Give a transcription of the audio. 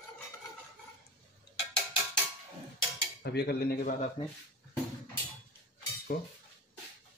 अब ये कर लेने के बाद आपने इसको।